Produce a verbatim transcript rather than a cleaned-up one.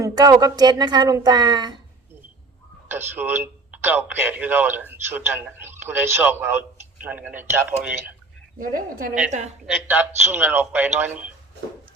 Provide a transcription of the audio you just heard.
เก้ากับเจ็ดนะคะหลวงตา ก็ศูนย์เก้าแปดคือเก้าน่ะชุดนั้นน่ะผู้ใดชอบก็เอานั่นก็ได้จับเอาเอง เดี๋ยวเด้อค่ะหลวงตา ได้ตัดชุดนั้นออกไปหน้อยนึง